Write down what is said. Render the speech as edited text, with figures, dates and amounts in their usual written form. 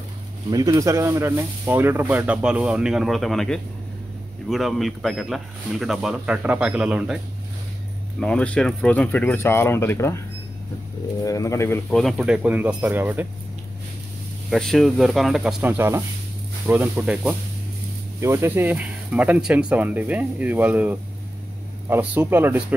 Milk చూసారు కదా మీరు, అన్నీ పావు లీటర్ డబ్బాలు అన్నీ కనబడతాయి మనకి. ఇవి కూడా మిల్క్ ప్యాకెట్ల, మిల్క్ డబ్బాలు టట్రా ప్యాకెట్లలో ఉంటాయి. Non vegetarian frozen food కూడా చాలా ఉంటుంది ఇక్కడ, ఎందుకంటే వీళ్ళు ఫ్రోజన్ ఫుడ్ ఎక్కువ తిని వస్తారు కాబట్టి ఫ్రెష్ దొరకాలంటే కష్టం చాలా, ఫ్రోజన్ ఫుడ్ ఎక్కువ. ఇవి వచ్చేసి మటన్ చంక్స్ అవండి ఇవి. ఇది వాళ్ళ సూప్లలో డిస్ప్లే.